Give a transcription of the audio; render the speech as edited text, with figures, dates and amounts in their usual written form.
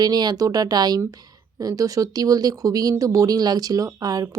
ট্রেনে এতটা টাইম, তো সত্যি বলতে খুবই কিন্তু বোরিং লাগছিল। আর।